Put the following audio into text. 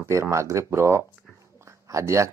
Hampir maghrib bro. Hadiah.